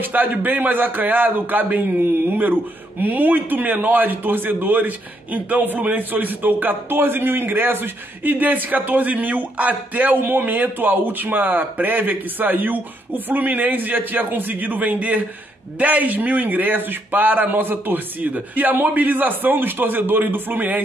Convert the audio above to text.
Estádio bem mais acanhado, cabe em um número muito menor de torcedores. Então o Fluminense solicitou 14 mil ingressos e desses 14 mil, até o momento, a última prévia que saiu, o Fluminense já tinha conseguido vender 10 mil ingressos para a nossa torcida. E a mobilização dos torcedores do Fluminense